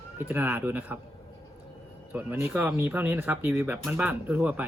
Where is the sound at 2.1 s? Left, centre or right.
Centre.